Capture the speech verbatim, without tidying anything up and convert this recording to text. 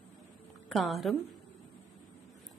కారం.